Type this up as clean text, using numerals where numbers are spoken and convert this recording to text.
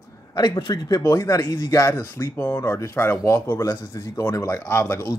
I think Patricky Pitbull, he's not an easy guy to sleep on or just try to walk over unless it's just he going in with like an